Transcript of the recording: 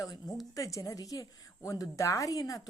ಮುಗ್ಧ ಜನರಿಗೆ ಒಂದು ದಾರಿಯನ್ನು.